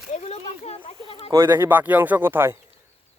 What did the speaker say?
কই দেখি বাকি অংশ কোথায়?